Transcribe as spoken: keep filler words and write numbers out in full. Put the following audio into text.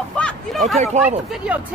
Fuck! You don't have a right to Okay, call them. videotape.